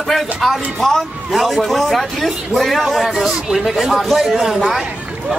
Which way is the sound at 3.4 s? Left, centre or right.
Centre.